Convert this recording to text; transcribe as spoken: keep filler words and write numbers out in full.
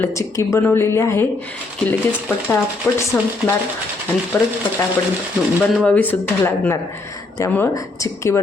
चिक्की बनवलेली आहे की लगेच पटापट संपणार आणि परत पटापट बनवावीसुद्धा लागणार. त्यामुळं चिक्की.